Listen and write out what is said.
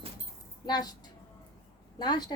Last last.